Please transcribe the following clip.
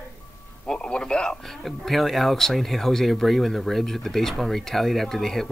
What about? Apparently, Alex Lane hit Jose Abreu in the ribs with the baseball and retaliated after they hit